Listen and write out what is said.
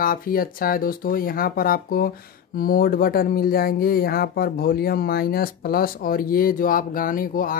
काफ़ी अच्छा है दोस्तों। यहाँ पर आपको मोड बटन मिल जाएंगे, यहाँ पर volume minus plus, और ये जो आप गाने को।